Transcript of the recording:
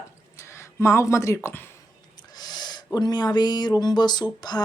மாவு மாதிரி இருக்கும். உண்மையாகவே ரொம்ப சூப்பர்.